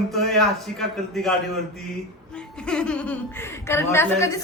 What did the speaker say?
म्हणतोय अशी का करते गाडीवरती? कारण मी असं कधीच.